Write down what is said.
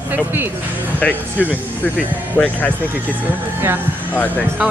6 feet. Hey, excuse me, 6 feet. Wait, can I sneak a kiss in? Yeah. All right, thanks. Oh.